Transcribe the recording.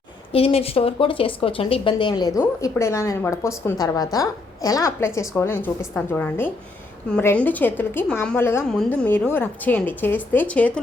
ఇది మీరు స్టోర్ కూడా చేసుకోవచ్చండి, ఇబ్బంది ఏం లేదు. ఇప్పుడు ఇలా నేను వడపోసుకున్న తర్వాత ఎలా అప్లై చేసుకోవాలో నేను చూపిస్తాను చూడండి. రెండు చేతులకి మామూలుగా ముందు మీరు రబ్ చేయండి. చేస్తే చేతులు.